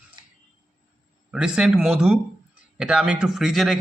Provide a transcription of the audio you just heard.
Recent মধু, এটা আমি একটু ফ্রিজে রেখে।